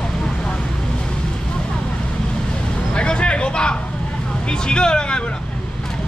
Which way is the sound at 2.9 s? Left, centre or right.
Left.